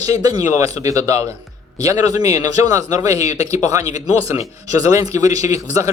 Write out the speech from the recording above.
Ще й Данілова сюди додали. Я не розумію, невже у нас з Норвегією такі погані відносини, що Зеленський вирішив їх взагалі